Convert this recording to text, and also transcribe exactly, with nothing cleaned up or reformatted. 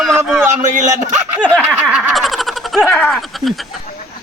Mga buang na ilan.